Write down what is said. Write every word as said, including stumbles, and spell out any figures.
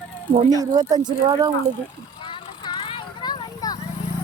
ஒன்று இருபத்தஞ்சு ரூபா தான் உழுது.